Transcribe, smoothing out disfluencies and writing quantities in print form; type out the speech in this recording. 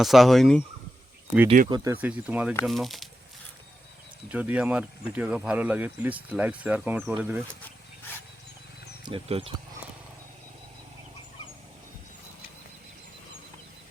আসা হয়নি, ভিডিও করতে এসেছি তোমাদের জন্য। যদি আমার ভিডিওটা ভালো লাগে, please like, share, comment করে দেবে। দেখতে পাচ্ছ।